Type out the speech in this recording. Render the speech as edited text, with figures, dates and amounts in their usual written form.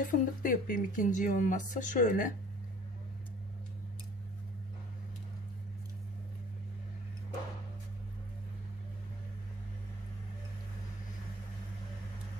Fındıklı yapayım ikinciyi olmazsa. Şöyle.